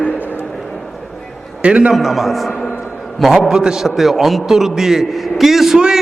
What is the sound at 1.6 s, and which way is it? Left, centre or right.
Speech, right.